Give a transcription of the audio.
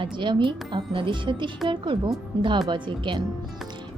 আজ আমি আপনাদের সাথে শেয়ার করব ধাবা চিকেন।